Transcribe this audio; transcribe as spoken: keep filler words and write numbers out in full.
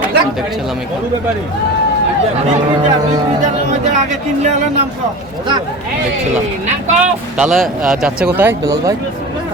দেখছিলাম এখানে। দেখছিলাম। তাহলে আহ, যাচ্ছে কোথায় বেলাল ভাই?